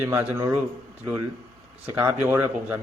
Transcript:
မှာကျွန်တော်တို့ဒီလိုစကားပြောတဲ့ပုံစံ။